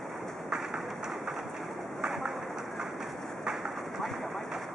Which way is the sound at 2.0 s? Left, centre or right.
Centre.